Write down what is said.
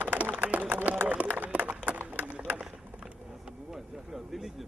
Українському народу. Не забувай, ти лідер.